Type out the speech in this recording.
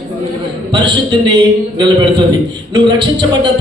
పరిశుద్ధిని నిలబెడుతుంది. నువ్వు రక్షించబడ్డ.